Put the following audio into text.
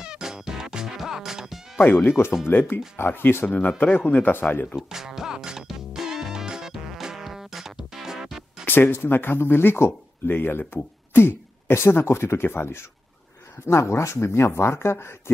Πάει ο λύκος, τον βλέπει, αρχίσανε να τρέχουνε τα σάλια του. «Ξέρεις τι να κάνουμε, λύκο», λέει η Αλεπού. «Τι, εσένα κόφτει το κεφάλι σου. Να αγοράσουμε μια βάρκα και